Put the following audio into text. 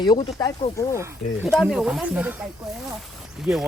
요것도 딸 거고 예. 그다음에 요거 딴 데를 딸 거예요. 이게.